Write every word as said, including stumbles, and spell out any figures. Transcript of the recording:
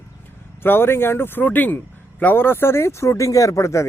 Flowering and fruiting, flower వస్తుంది, fruiting ఏర్పడుతుంది.